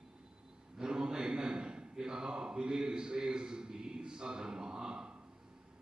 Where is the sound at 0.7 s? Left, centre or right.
Right.